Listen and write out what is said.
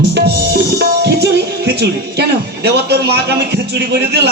খিচুড়ি? খিচুড়ি। কেন? দেব তোর মাকে আমি খিচুড়ি করে দিলাম।